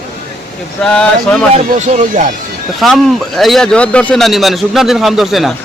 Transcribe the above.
প্রায় 6 মাস। বছর হয়ে যাচ্ছে। খাম ইয়া জোর ধরছে না নি, মানে শুকনার দিন খাম ধরছে না?